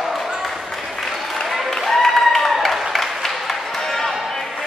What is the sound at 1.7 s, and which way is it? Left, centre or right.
Applause, centre.